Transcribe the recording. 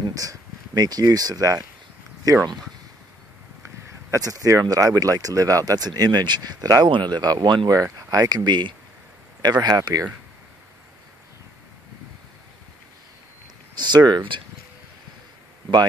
Make use of that theorem. That's a theorem that I would like to live out. That's an image that I want to live out, one where I can be ever happier, served by